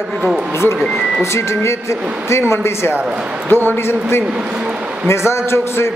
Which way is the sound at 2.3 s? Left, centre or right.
Left.